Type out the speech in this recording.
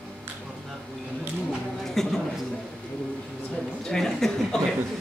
छैन? ओके।